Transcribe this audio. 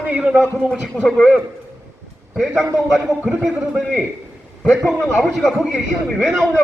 일어나 그놈의 집구석은 대장동 가지고 그렇게 그러더니 대통령 아버지가 거기에 이름이 왜 나오냐고.